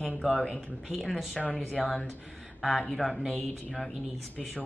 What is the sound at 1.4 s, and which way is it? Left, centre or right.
Speech, left.